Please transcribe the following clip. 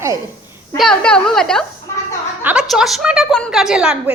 এই দাও দাও বাবা দাও। আবার চশমাটা কোন কাজে লাগবে?